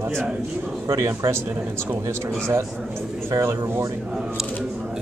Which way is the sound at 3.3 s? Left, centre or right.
Right.